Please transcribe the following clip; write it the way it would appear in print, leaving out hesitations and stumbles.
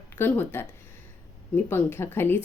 पटकन होतात. मी पंख्याखालीच.